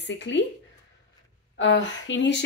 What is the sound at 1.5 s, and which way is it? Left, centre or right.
Speech, left.